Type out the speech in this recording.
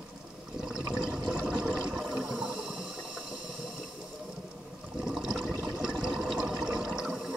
(no speech)